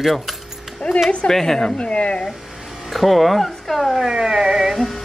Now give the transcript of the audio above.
We go. Oh, there's something in here. Cool. Postcard.